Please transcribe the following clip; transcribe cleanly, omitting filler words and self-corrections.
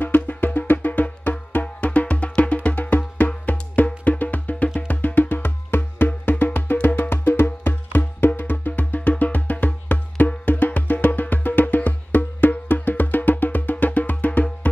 (no speech)